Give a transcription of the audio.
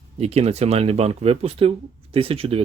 Які Національний банк випустив в 1900.